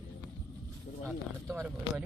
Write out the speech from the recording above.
തണുത്ത മരം ഒരു വലി.